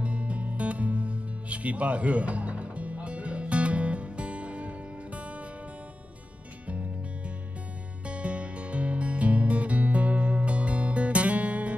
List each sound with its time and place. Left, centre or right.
0.0 s music: right
6.7 s music: right